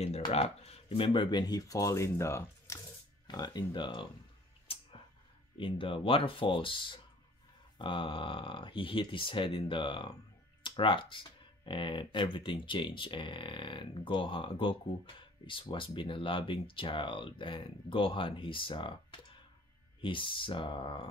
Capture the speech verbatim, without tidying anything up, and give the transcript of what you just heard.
In the rock. Remember when he fall in the uh, in the in the waterfalls, uh, he hit his head in the rocks and everything changed. And Gohan, Goku is was been a loving child, and Gohan, his uh, his uh,